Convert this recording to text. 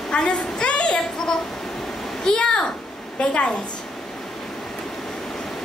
반에서 제일 예쁘고 귀여운 내가 해야지.